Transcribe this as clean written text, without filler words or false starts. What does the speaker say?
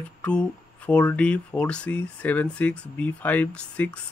F2 4D 4C 7 6 B5 6।